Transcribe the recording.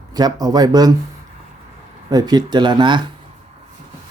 แคปเอาไว้เบิ่ง ไว้พิจารณา